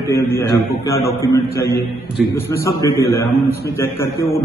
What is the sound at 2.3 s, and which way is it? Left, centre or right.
A man's voice, centre.